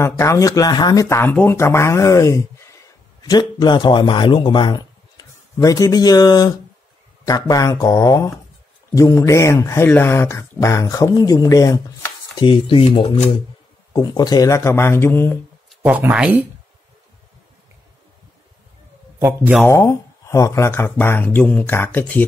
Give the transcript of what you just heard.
Cao nhất là 28V các bạn ơi. Rất là thoải mái luôn các bạn. Vậy thì bây giờ các bạn có dùng đèn hay là các bạn không dùng đèn thì tùy mỗi người. Cũng có thể là các bạn dùng quạt máy, quạt gió, hoặc là các bạn dùng các cái thiết.